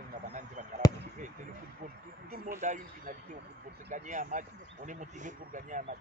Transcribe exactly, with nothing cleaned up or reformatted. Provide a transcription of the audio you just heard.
Banani bangalaka motivé. C'est le football. Tout, tout le monde a une finalité au football, c'est gagner un match. On est motivé pour gagner un match.